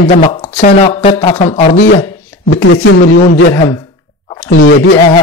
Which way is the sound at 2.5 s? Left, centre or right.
Left.